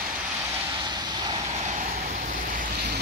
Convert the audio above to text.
(no speech)